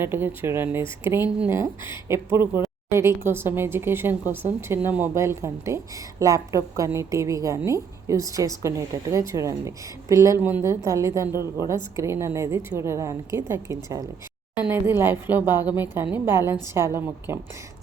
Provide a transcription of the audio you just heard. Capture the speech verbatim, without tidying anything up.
చూడండి. స్క్రీన్ ఎప్పుడు కూడా స్టడీ కోసం, ఎడ్యుకేషన్ కోసం చిన్న మొబైల్ కంటే ల్యాప్టాప్ కానీ టీవీ కానీ యూజ్ చేసుకునేటట్టుగా చూడండి. పిల్లల ముందు తల్లిదండ్రులు కూడా స్క్రీన్ అనేది చూడడానికి తగ్గించాలి. అనేది లైఫ్లో భాగమే, కానీ బ్యాలెన్స్ చాలా ముఖ్యం.